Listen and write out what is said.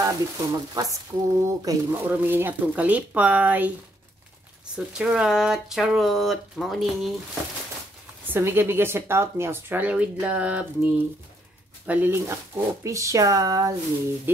Before magpasko kay maurami ni atong kalipay. So charot, charot, mao ni. So mega mega shout out ni Australia with Love, ni Paliling Ako Official, ni.